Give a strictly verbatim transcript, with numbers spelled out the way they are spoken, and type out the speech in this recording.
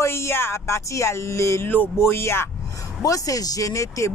Boya à partir ya lelo, boya, bose gêner te.